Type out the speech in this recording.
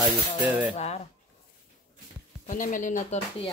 Ay, ustedes. Raro. Ponémele una tortilla.